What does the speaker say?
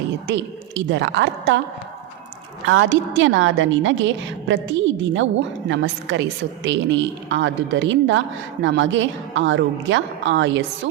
ಇದರ ಅರ್ಥ, ಆದಿತ್ಯನಾದ ನಿನಗೆ ಪ್ರತಿದಿನವೂ ನಮಸ್ಕರಿಸುತ್ತೇನೆ. ಆದುದರಿಂದ ನಮಗೆ ಆರೋಗ್ಯ, ಆಯಸ್ಸು.